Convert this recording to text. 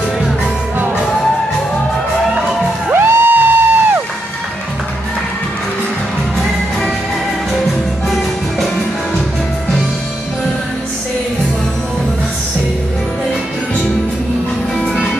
Mas seu amor nasceu dentro de mim.